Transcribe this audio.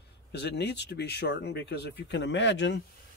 Because it needs to be shortened, because if you can imagine,